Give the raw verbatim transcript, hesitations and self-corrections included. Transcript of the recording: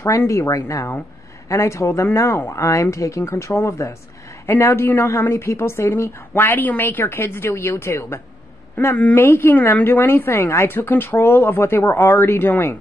Trendy right now. And I told them, no, I'm taking control of this. And now do you know how many people say to me, why do you make your kids do YouTube? I'm not making them do anything. I took control of what they were already doing.